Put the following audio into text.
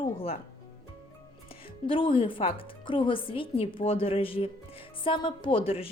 Кругла. Другий факт – кругосвітні подорожі. Саме подорожі.